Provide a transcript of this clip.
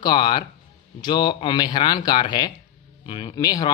Car जो Mehran car है, मेहरान।